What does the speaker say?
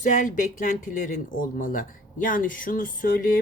Güzel beklentilerin olmalı. Yani şunu.